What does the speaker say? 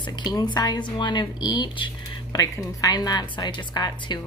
A king size one of each, but I couldn't find that, so I just got two.